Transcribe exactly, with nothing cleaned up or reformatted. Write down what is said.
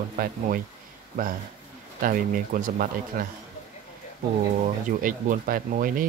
ប៉ែតសិបមួយ បាទតើវាមានគុណសម្បត្តិអីខ្លះ? ព្រោះ U X បួនប៉ែតសិបមួយនេះ។